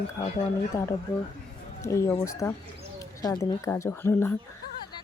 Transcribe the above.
খাওয়া দাওয়া নেই, তার উপর এই অবস্থা, সারাদিনই কাজও হলো না।